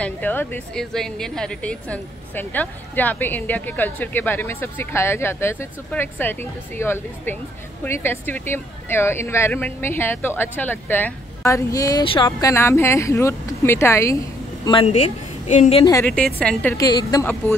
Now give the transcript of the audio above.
Center. This is Indian Heritage Center, जहाँ पे India के कल्चर के बारे में सब सिखाया जाता है। So it's super exciting to see all these things. पूरी फेस्टिविटी इन्वायरमेंट में है तो अच्छा लगता है। और ये शॉप का नाम है रुत मिठाई मंदिर, Indian heritage centre के एकदम अपोजिट।